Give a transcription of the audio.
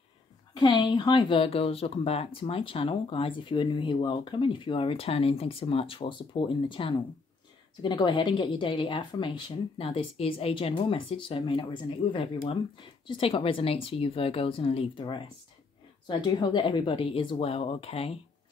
Okay, hi Virgos, welcome back to my channel. Guys, if you are new here, welcome, and if you are returning, thanks so much for supporting the channel. So we're going to go ahead and get your daily affirmation. Now, this is a general message, so it may not resonate with everyone. Just take what resonates for you, Virgos, and leave the rest. So I do hope that everybody is well, okay?